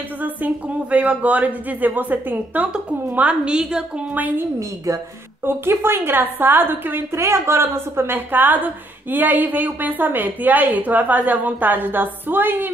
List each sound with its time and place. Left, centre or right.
0.2 s speech: right
4.1 s speech: right
4.6 s a woman's voice: right
5.4 s a woman's voice: right
7.2 s a woman's voice: right